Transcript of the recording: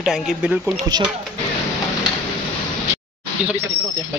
टैंकी बिल्कुल खुशक। 320 का होते हैं।